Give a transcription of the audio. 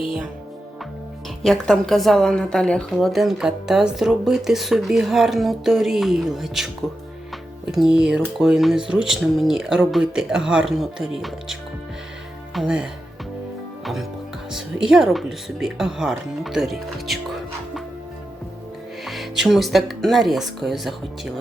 Як там казала Наталія Холоденка, та зробити собі гарну тарілочку. Однією рукою незручно мені робити гарну тарілочку. Але вам показую, я роблю собі гарну тарілочку. Чомусь так нарізкою захотілося.